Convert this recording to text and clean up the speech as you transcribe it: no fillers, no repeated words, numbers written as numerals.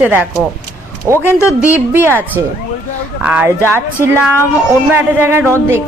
দেখো, ও কিন্তু দিব্যি আছে। আর যাচ্ছিলাম অন্য একটা জায়গায় রথ।